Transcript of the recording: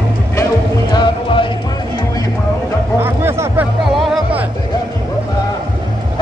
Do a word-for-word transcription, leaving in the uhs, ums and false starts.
É o cunhado, a irmã e o irmão. Já Arruma essa festa pra lá, rapaz.